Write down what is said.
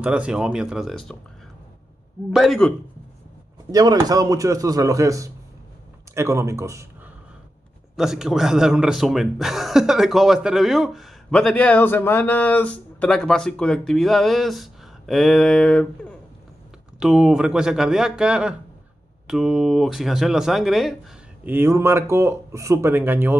A Xiaomi atrás de esto. Very good. Ya hemos revisado mucho de estos relojes económicos. Así que voy a dar un resumen de cómo va este review. Batería de 2 semanas, track básico de actividades, tu frecuencia cardíaca, tu oxigenación en la sangre y un marco súper engañoso.